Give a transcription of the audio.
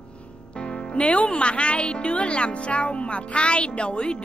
Nếu mà hai đứa làm sao mà thay đổi.